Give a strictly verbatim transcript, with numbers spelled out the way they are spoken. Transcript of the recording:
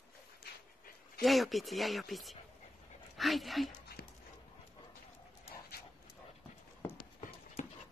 Ia-i o piță, ia-i o piță. Haide, hai.